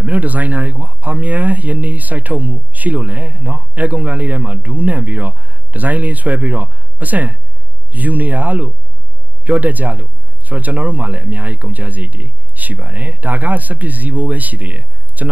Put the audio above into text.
မင်းတို့ဒီဇိုင်နာတွေကဘာမြန်ယင်းနီစိုက်ထုတ်မှုရှိလို့လဲနော်။ အဲကွန်ကန်လေးထဲမှာဒူးနံပြီးတော့ ဒီဇိုင်းလေးဆွဲပြီးတော့ ပတ်စံယူနေတာလို့ပြောတတ်ကြလို့ဆိုတော့ ကျွန်တော်တို့မှလည်းအများကြီးကုန်ကျစရိတ်တွေရှိပါတယ်။ ဒါကစက်ပစ္စည်းဘိုးပဲရှိသေးတယ်။ ကျွန်